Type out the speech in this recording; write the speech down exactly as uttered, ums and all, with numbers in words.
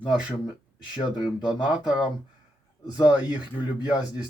Нашим щедрим донаторам за їхню люб'язність.